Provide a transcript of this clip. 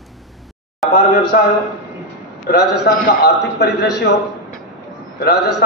व्यापार व्यवसाय हो, राजस्थान का आर्थिक परिदृश्य हो, राजस्थान।